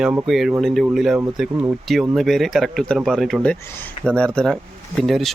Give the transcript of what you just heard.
ആകുമ്പോൾ 7 മണിന്റെ ഉള്ളിലാകുമ്പോഴത്തേക്കും 101 പേര് കറക്റ്റ് ഉത്തരം പറഞ്ഞിട്ടുണ്ട്. ഇതാ നേരത്തെ ഇതിന്റെ ഒരു.